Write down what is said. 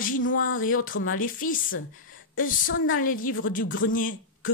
Magie noire et autres maléfices sont dans les livres du grenier que